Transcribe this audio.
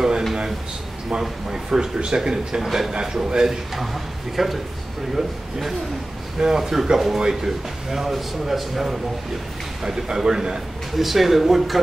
And it's my first or second attempt at natural edge. You kept it pretty good. Yeah. Yeah, I threw a couple away too. Well, some of that's inevitable. Yeah, I learned that. They say that wood cuts.